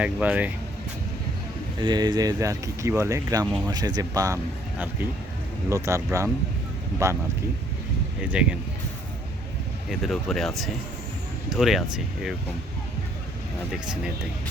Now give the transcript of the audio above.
একবারে এই যে আর কি কি বলে গ্রাম্য ভাষায় যে বান আর কি, লোতার বান আর কি, এই দেখেন এদের উপরে আছে, ধরে আছে এরকম দেখছেন এতে।